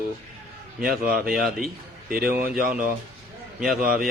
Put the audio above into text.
မြတ်စွာဘုရားသည် ဇေတဝန်ကျောင်းတော် မြတ်စွာဘုရား။